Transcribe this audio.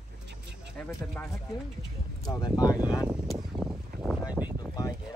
Em phải tên bay hết chứ. Đâu tay bay rồi anh. Ai biết được bay vậy.